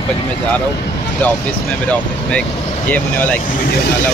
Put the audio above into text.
मैं जा रहा हूँ मेरे ऑफिस में एक गेम होने वाला, एक्टिविटी होने वाला।